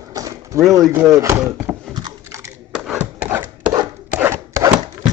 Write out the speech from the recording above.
Really good, but.